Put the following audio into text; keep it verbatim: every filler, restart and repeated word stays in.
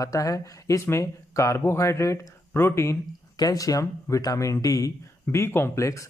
आता है। इसमें carbohydrate, protein, calcium, vitamin D, B complex।